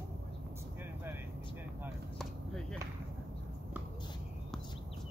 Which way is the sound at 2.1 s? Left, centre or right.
Centre.